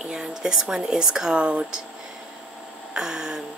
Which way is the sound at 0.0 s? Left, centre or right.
Centre.